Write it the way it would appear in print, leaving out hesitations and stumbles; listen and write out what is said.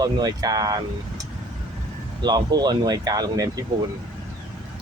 อำนวยการ รองผู้อำนวยการโรงเรียนพิบูล